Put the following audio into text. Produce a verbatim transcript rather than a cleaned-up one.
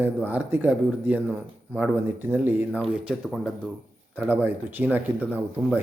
ಒಂದು ಆರ್ಥಿಕ ಅಭಿವೃದ್ಧಿಯನ್ನು ಮಾಡುವ ನಿಟ್ಟಿನಲ್ಲಿ ನಾವು ಎಚ್ಚೆತ್ತುಕೊಂಡದ್ದು ತಡವಾಯಿತು. ಚೀನಾಕ್ಕಿಂತ ನಾವು ತುಂಬ.